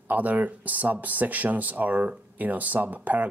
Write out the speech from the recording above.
other subsections or sub paragraphs.